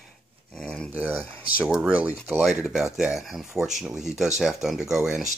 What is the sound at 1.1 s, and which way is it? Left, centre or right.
Speech, right.